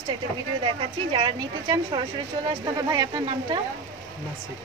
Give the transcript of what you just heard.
একটা ভিডিও দেখাচ্ছি, যারা নিতে চান সরাসরি চলে আসতে হবে। ভাই আপনার নামটা? নাসির।